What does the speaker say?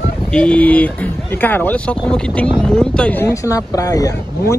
E cara, olha só como que tem muita gente na praia.